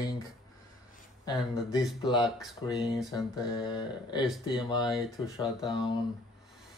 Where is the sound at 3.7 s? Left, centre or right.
Centre.